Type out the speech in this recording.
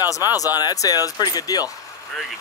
Miles on it, I'd say that was a pretty good deal. Very good.